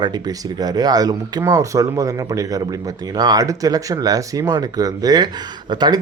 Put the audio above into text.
பாராட்டி பேசியிருக்காரு. அதில் முக்கியமாக அவர் சொல்லும்போது என்ன பண்ணியிருக்காரு அப்படின்னு பார்த்தீங்கன்னா, அடுத்த எலெக்ஷனில் சீமானுக்கு வந்து தனி.